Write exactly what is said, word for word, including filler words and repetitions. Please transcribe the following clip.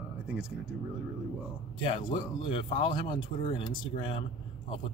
I think it's gonna do really, really well. Yeah, look, well. Follow him on Twitter and Instagram. I'll put